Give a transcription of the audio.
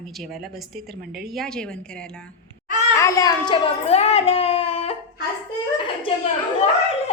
मी जेवायला बसते, तर मंडळी या जेवण करायला. आलं आमच्या बाबडू आलं. आमच्या बाबडू आलं.